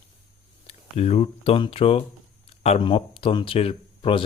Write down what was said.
লুটতন্ত্র আর মবতন্ত্রের প্রজা।